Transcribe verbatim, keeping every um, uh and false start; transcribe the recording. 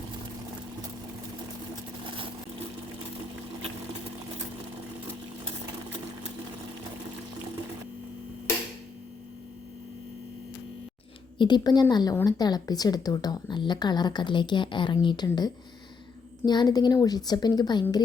ഇതിപ്പോൾ ഞാൻ നല്ലോണം തിളപ്പിച്ചെടുത്തു കേട്ടോ. നല്ല കളറൊക്കെ അതിലേക്ക് ഇറങ്ങിയിട്ടുണ്ട്. ഞാനിതിങ്ങനെ ഒഴിച്ചപ്പോൾ എനിക്ക് ഭയങ്കര